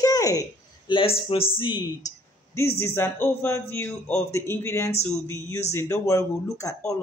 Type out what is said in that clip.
Okay, let's proceed. This is an overview of the ingredients we'll be using. Don't worry, we'll look at all.